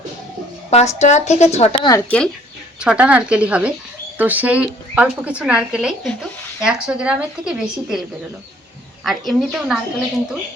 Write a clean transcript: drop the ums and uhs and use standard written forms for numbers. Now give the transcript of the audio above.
5টা থেকে 6টা নারকেল, 6টা নারকেলই হবে। তো সেই অল্প কিছু নারকেলেই কিন্তু 100 গ্রামের থেকে বেশি তেল বেরোলো। আর এমনিতেও নারকেলে কিন্তু